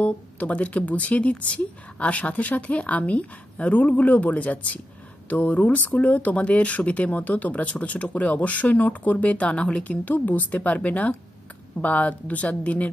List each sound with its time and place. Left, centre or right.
0.0 s speech: left